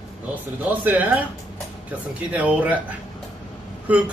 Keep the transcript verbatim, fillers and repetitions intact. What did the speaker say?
どうするどうする？キャスン聞いてよ、俺。服。